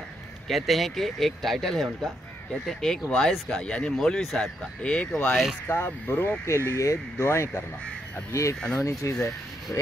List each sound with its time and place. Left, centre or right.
0.5 s speech: centre
4.8 s speech: centre
5.7 s speech: left
6.4 s speech: left